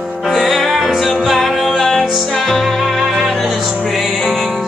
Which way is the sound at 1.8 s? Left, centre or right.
Centre.